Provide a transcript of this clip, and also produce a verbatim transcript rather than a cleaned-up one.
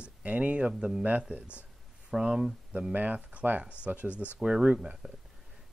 Any of the methods from the math class, such as the square root method.